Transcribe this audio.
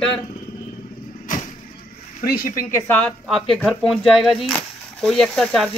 Free shipping के साथ आपके घर पहुंच जाएगा जी, कोई एक्स्ट्रा चार्जेस।